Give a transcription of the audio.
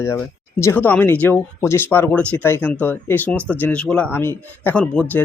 যাবে। যেহেতু আমি নিজেও 25 পার করেছি, তাই কিন্তু এই সমস্ত জিনিসগুলো আমি এখন বুঝছি।